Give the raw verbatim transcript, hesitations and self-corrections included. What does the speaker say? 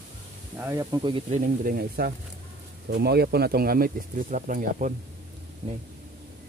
Naa yapon ko gi-training dire nga isa. So mao yapon atong gamit, steel trap lang yapon. Ni.